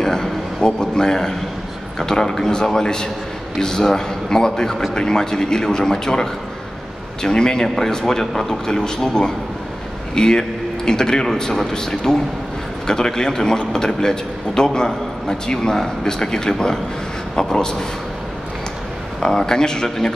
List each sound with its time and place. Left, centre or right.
0.0 s a sound: centre
0.6 s a man's voice: centre
19.1 s a man's voice: centre